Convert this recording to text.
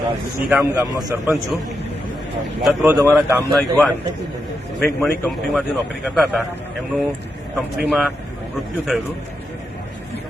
સીગામ ગામનો સરપંચ છું. ગતરોજ અમારા ગામના યુવાન મેઘમણી કંપનીમાંથી નોકરી કરતા હતા, એમનું કંપનીમાં મૃત્યુ થયેલું.